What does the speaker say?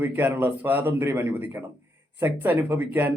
അനുഭവിക്കാനുള്ള സ്വാതന്ത്ര്യം അനുവദിക്കണം. സെക്സ് അനുഭവിക്കാൻ.